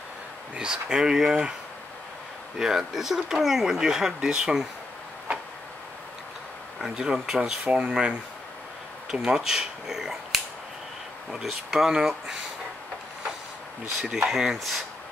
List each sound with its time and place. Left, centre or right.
0.6 s speech: centre
2.6 s speech: centre
6.8 s speech: centre
7.6 s speech: right
9.1 s speech: centre
13.9 s speech: centre